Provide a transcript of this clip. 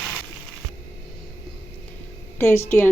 Tasty.